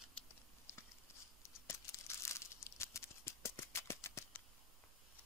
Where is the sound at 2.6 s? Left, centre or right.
Left.